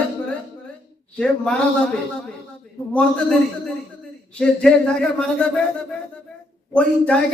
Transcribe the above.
সে মারা যাবে, মরতে দেরি, সে যে জায়গায় মারা যাবে ওই জায়গা।